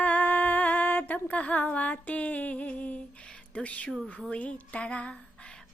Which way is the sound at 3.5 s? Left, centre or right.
Left.